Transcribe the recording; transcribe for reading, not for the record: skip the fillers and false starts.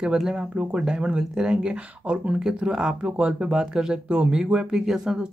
के बदले में आप लोगों को डायमंड मिलते रहेंगे और उनके थ्रू आप लोग कॉल पे बात कर सकते हो। MeeGo application.